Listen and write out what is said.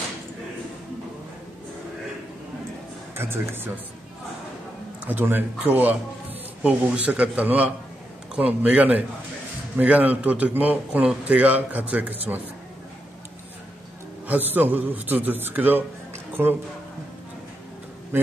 活躍します。あとね、今日は報告したかったのは、このメガネを取る時もこの手が活躍します。外すのは普通ですけど、このメ